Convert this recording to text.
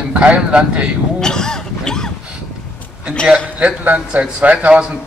In keinem Land der EU, in der Lettland seit 2000.